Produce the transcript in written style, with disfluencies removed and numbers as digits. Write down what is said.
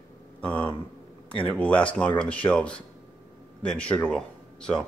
And it will last longer on the shelves than sugar will. So.